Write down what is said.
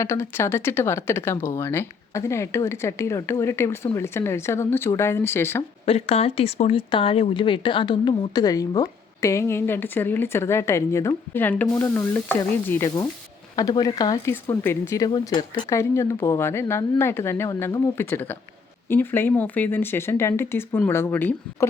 നന്നായിട്ടൊന്ന് ചതച്ചിട്ട് വറുത്തെടുക്കാൻ പോവുകയാണേ. അതിനായിട്ട് ഒരു ചട്ടിയിലോട്ട് 1 ടേബിൾ സ്പൂൺ വെളിച്ചെണ്ണ ഒഴിച്ച് അതൊന്ന് ചൂടായതിന് ശേഷം ഒരു 1/4 ടീസ്പൂണിൽ താഴെ ഉലുവയിട്ട് അതൊന്ന് മൂത്ത് കഴിയുമ്പോൾ തേങ്ങയും 2 ചെറിയുള്ളി ചെറുതായിട്ട് അരിഞ്ഞതും 2-3 നുള്ളു ചെറിയ ജീരകവും അതുപോലെ 1/4 ടീസ്പൂൺ പെരുംജീരകവും ചേർത്ത് കരിഞ്ഞൊന്നും പോവാതെ നന്നായിട്ട് തന്നെ ഒന്നങ്ങ് മൂപ്പിച്ചെടുക്കാം. ഇനി ഫ്ലെയിം ഓഫ് ചെയ്തതിന് ശേഷം 2 ടീസ്പൂൺ മുളക് പൊടിയും കുറച്ച്